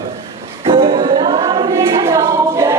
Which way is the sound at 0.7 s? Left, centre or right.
Right.